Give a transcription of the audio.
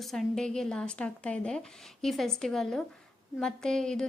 ಸಂಡೇಗೆ last ಆಗ್ತಾ ಇದೆ ಈ ಫೆಸ್ಟಿವಲ್ಲು. ಮತ್ತು ಇದು.